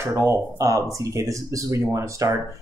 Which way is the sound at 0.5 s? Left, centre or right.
Right.